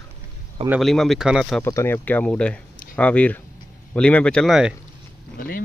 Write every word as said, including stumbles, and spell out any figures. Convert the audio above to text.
हमने वलीमा भी खाना था, पता नहीं अब क्या मूड है। हाँ वीर, वलीमे पे चलना है?